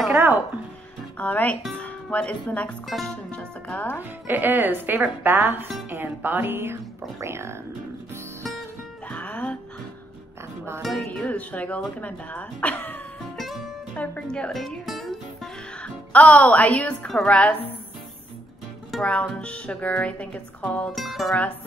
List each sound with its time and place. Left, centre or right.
0.1 s a sound: right
1.1 s speech: left
2.9 s speech: centre
4.3 s speech: right
9.1 s music: left
10.8 s speech: centre
11.1 s speech: left
13.4 s music: centre
14.2 s speech: centre
14.5 s music: centre
15.8 s speech: left
19.0 s speech: centre
20.9 s speech: centre